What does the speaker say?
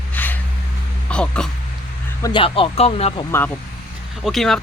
ออกกล้อง มันอยากออกกล้องนะผมหมาผม โอเคครับ